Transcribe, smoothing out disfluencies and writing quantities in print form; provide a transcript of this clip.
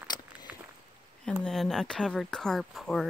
And then a covered carport.